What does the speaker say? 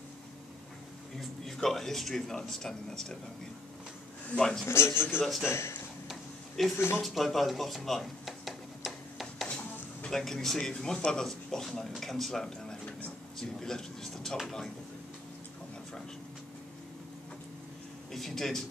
You've got a history of not understanding that step, haven't you? Right, let's look at that step. If we multiply by the bottom line, then can you see if you multiply by the bottom line, it'll cancel out down there, wouldn't it? So you'd be left with just the top line on that fraction. If you did